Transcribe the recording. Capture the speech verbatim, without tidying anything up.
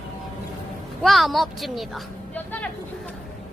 와, 멋집니다.